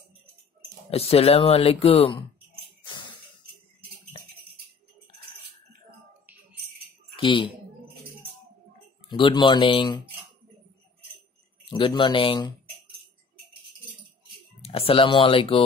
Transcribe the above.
আসসালামু আলাইকুম। কি? Good morning, good morning. আসসালামু আলাইকুম।